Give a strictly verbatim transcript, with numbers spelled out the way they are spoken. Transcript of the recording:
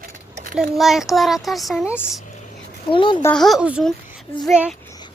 Like'lar atarsanız bunu daha uzun ve.